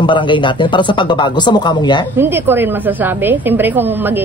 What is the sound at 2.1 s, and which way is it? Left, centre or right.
A woman's voice, centre.